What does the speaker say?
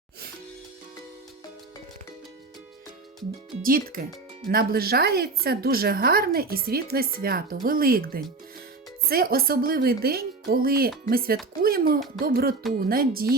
Дітки, наближається дуже гарне і світле свято Великдень. Це особливий день, коли ми святкуємо доброту, надію.